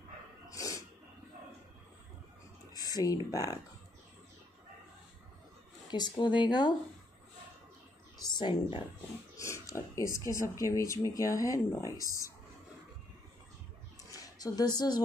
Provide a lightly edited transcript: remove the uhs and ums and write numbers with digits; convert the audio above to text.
Feedback किसको देगा? Sender को। और इसके सबके बीच में क्या है? Noise. So this is.